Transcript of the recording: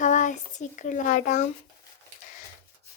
Kawaii stickerlardan.